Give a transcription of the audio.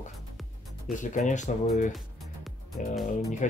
Если, конечно, вы не хотите.